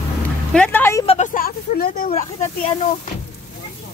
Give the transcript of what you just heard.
Wala na kayo mabasa sa sulod eh. Wala kita ti ano.